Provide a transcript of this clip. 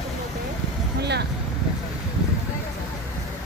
Wala.